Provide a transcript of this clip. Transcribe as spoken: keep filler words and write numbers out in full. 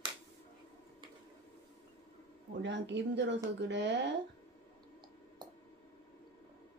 오래 앉기 힘들어서 그래?